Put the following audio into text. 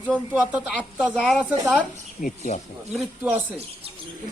জন্তু অর্থাৎ আত্মা যার আছে তার মৃত্যু আছে। মৃত্যু আছে।